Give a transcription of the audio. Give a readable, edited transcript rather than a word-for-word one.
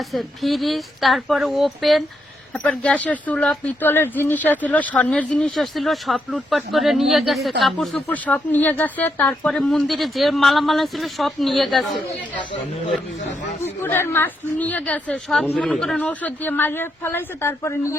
আছে ফ্রিজ, তারপরে ওপেন, তারপর গ্যাসের চুলা, পিতলের জিনিস আছিল, স্বর্ণের জিনিস আছিল, সব লুটপাট করে নিয়ে গেছে। কাপড় চোপড় সব নিয়ে গেছে। তারপরে মন্দিরে যে মালামালা ছিল সব নিয়ে গেছে, পুকুরের মাছ নিয়ে গেছে, সব মনে করেন ঔষধ দিয়ে মারিয়ে ফেলাইছে, তারপরে নিয়ে।